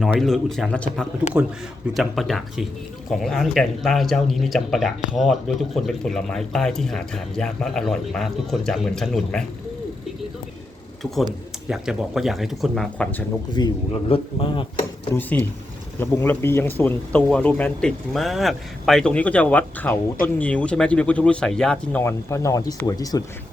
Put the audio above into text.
น้อยเลยอุทยานราชภัฏนะทุกคนดูจำปาดะสิของร้านแกงใต้เจ้านี้มีจำปาดะทอดด้วยทุกคนเป็นผลไม้ใต้ที่หาทานยากมากอร่อยมาก ทุกคนจะเหมือนขนุนไหม ทุกคนอยากจะบอกว่าอยากให้ทุกคนมาขวัญชนกวิวเลิศมาก ดูสิ ระเบียงส่วนตัวโรแมนติกมาก ไปตรงนี้ก็จะวัดเขาต้นงิ้วใช่ไหมที่เป็นพุทธรูปไสยาสน์ที่นอนพระนอนที่สวยที่สุด